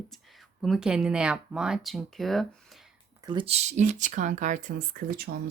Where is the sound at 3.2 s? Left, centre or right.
Right.